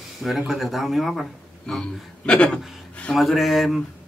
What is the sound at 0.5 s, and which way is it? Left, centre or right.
Speech, centre.